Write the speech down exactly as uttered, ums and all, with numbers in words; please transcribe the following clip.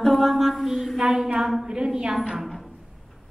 トワマキ・ライラ・クルニアさん。